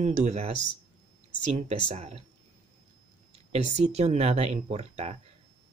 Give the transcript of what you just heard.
Dudas, sin pesar. El sitio nada importa.